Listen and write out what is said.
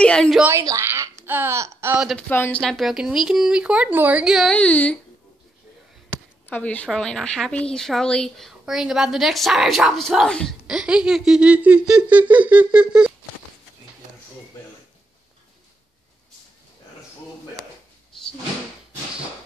You enjoyed that. Oh, the phone's not broken. We can record more. Yay! Probably probably not happy. He's probably worrying about the next time I drop his phone. He got a full belly. Got a full belly.